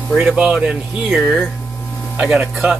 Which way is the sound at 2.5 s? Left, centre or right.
Centre.